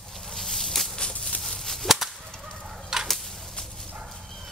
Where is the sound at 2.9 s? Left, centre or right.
Centre.